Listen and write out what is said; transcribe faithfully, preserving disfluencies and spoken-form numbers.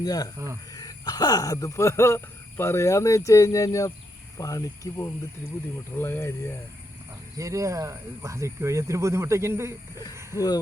ആ. അതിപ്പോ പറയാന്ന് വെച്ച് കഴിഞ്ഞാ ഞാൻ പണിക്ക് പോകുന്നത് ഇത്തിരി ബുദ്ധിമുട്ടുള്ള കാര്യ. അത് ശരിയാ, പണിക്ക് പോയി ഇത്തിരി ബുദ്ധിമുട്ടൊക്കെ ഉണ്ട്.